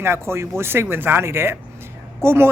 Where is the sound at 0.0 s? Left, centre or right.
Right.